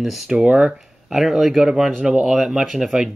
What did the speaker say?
The store. I don't really go to Barnes & Noble all that much, and if I